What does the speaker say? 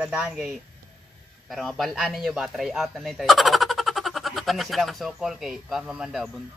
Daan kay para mabalaan ninyo ba, try out na ni try out. Di pa ni sila masukol kay kuan pa man daw.